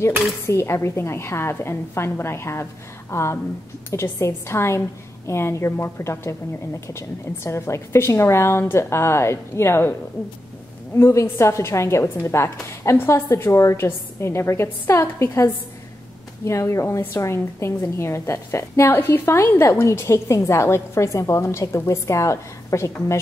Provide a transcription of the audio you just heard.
Immediately see everything I have and find what I have. It just saves time, and you're more productive when you're in the kitchen instead of like fishing around, moving stuff to try and get what's in the back. And plus the drawer just, it never gets stuck because you're only storing things in here that fit. Now, if you find that when you take things out, like for example, I'm going to take the whisk out, if I take the